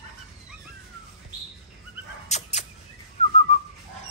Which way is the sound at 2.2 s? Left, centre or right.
Left.